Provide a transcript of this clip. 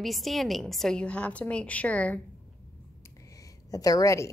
Be standing, so you have to make sure that they're ready.